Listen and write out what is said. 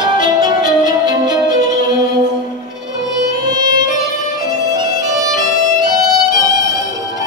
(no speech)